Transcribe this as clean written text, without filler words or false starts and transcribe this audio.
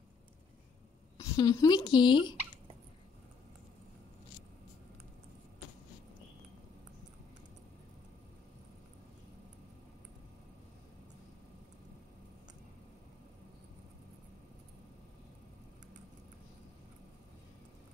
Mickey.